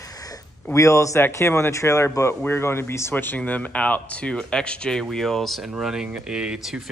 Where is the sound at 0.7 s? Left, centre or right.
Left.